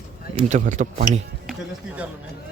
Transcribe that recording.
इथं भरतो पाणी.